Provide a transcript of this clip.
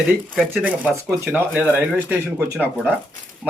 ఇది ఖచ్చితంగా బస్కి వచ్చినా లేదా రైల్వే స్టేషన్కి వచ్చినా కూడా.